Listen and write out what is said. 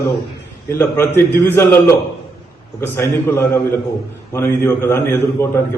ఇలా ప్రతి డివిజన్లలో ఒక సైనికులాగా వీళ్ళకు మనం ఇది ఒకదాన్ని ఎదుర్కోవటానికి.